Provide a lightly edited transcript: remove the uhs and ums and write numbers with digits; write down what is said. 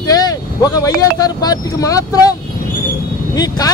ఒక వైఎస్ఆర్ పార్టీకి మాత్రం ఈ.